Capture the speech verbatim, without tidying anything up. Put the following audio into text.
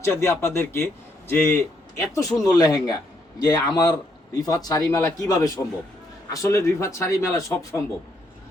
দিয়ে আপনাদেরকে যে এত সুন্দর লেহেঙ্গা, যে আমার রিফাত শাড়ি মেলা কিভাবে সম্ভব। আসলে রিফাত শাড়ি মেলা সব সম্ভব।